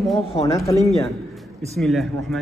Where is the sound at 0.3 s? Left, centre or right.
Centre.